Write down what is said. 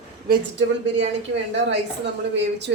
Vegetable ബിരിയാണിക്ക് വേണ്ട rice നമ്മൾ വേവിച്ച്.